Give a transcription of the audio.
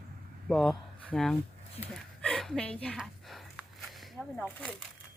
บ่ยัง แม่ยาน แล้วเป็นน้องผู้